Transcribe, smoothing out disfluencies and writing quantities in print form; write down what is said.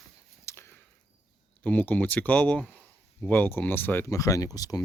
Тому, кому цікаво, welcome на сайт Mechanicus.com.